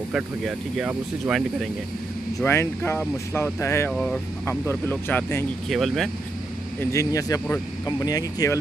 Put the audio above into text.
Cut हो गया, ठीक है। अब उसे ज्वाइंट करेंगे। ज्वाइंट का मसला होता है और आमतौर पे लोग चाहते हैं कि केबल में इंजीनियर्स या कंपनियां की केबल।